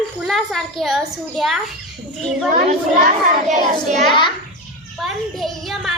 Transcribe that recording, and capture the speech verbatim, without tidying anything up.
फुलासारखे असू द्या. जीवन फुलासारखे असू द्या. पण ध्येय.